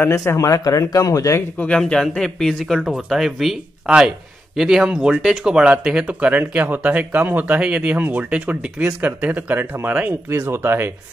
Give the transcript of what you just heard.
बढ़ाने से हमारा करंट कम हो जाएगा, क्योंकि हम जानते हैं P is equal to होता है VI। यदि हम वोल्टेज को बढ़ाते हैं तो करंट क्या होता है, कम होता है। यदि हम वोल्टेज को डिक्रीज करते हैं तो करंट हमारा इंक्रीज होता है।